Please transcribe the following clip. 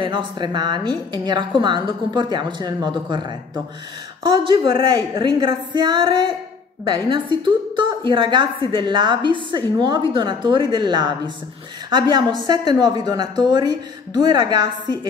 Le nostre mani e mi raccomando, comportiamoci nel modo corretto. Oggi vorrei ringraziare, innanzitutto i ragazzi dell'Avis, i nuovi donatori dell'Avis. Abbiamo 7 nuovi donatori, 2 ragazzi e